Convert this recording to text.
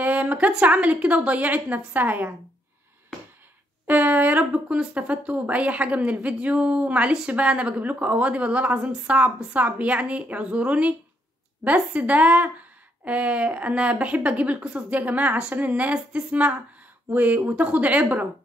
ما كانتش عملت كده وضيعت نفسها يعني. يا رب تكونوا استفدتوا بأي حاجة من الفيديو. معلش بقى أنا بجيب لكم قواضي والله العظيم صعب صعب يعني، اعذروني، بس ده أنا بحب أجيب القصص دي يا جماعة عشان الناس تسمع وتاخد عبرة.